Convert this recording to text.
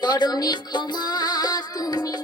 করনি ক্ষমা তুমি।